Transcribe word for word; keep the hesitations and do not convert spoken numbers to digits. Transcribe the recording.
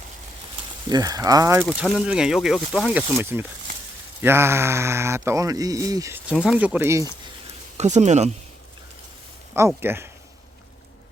예, 아이고, 찾는 중에 여기 여기 또 한 개 숨어 있습니다. 야, 또 오늘 이, 이 정상적으로 이 컸으면은 아홉 개.